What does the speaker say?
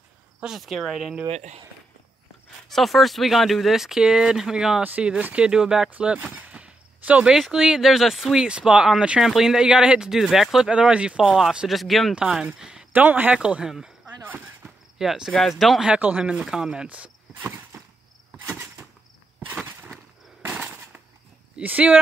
Let's just get right into it. So first we going to do this kid. We going to see this kid do a backflip. So basically, there's a sweet spot on the trampoline that you got to hit to do the backflip. Otherwise, you fall off. So just give him time. Don't heckle him. I know. Guys, don't heckle him in the comments. You see what